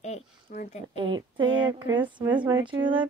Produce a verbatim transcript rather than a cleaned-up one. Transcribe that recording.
Eight. On the eighth day of Christmas, my true love.